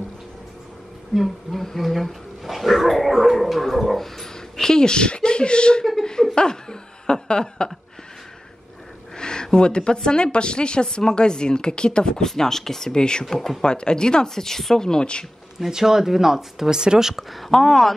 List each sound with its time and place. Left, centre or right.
1.1 s a sound: centre
2.4 s speech: centre
4.6 s speech: left
9.1 s a sound: left
10.0 s a woman's voice: left
12.3 s speech: centre
12.9 s speech: left
14.3 s speech: centre
15.7 s speech: centre
16.7 s speech: right
17.1 s a sound: centre
17.5 s speech: centre